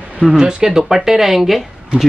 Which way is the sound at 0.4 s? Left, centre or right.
Centre.